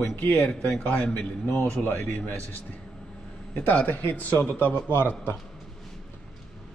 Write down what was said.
Kierteen 2 millin nousulla ilmeisesti. Ja täältä hitsoon tota vartta.